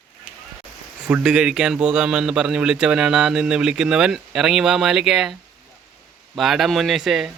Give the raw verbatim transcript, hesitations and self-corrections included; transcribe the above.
Food കഴിക്കാൻ പോകാമെന്ന് പറഞ്ഞ് വിളിച്ചവനാണ് ആ നിന്ന് വിളിക്കുന്നവൻ. ഇറങ്ങി വാ മാലിക്കേ, ബാടാ മുന്നേസേ.